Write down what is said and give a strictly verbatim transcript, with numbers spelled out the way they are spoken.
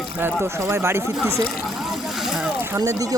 তো সবাই বাড়ি ফিরতেছে। সামনের দিকে।